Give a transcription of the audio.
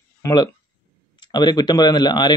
നമ്മൾ അവരെ കുറ്റം പറയുന്നില്ല, ആരെയും.